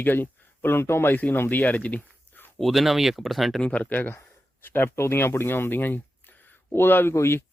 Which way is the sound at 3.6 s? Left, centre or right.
Left.